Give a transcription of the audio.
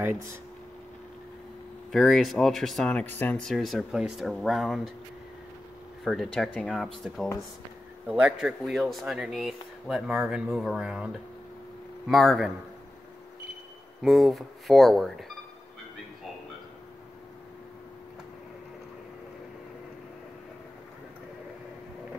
Various ultrasonic sensors are placed around for detecting obstacles. Electric wheels underneath let Marvin move around. Marvin, move forward. Moving forward.